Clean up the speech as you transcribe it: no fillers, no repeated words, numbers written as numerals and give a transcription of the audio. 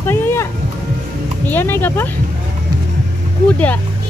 Apa ya? Iya, naik apa? Kuda.